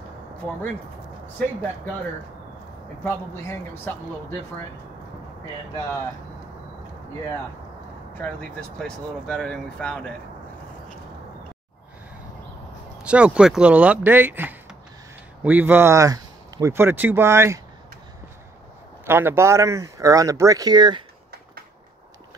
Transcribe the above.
For 'em. We're gonna save that gutter and probably hang it with something a little different. And yeah, try to leave this place a little better than we found it. So quick little update. We put a 2x on the bottom, or on the brick here.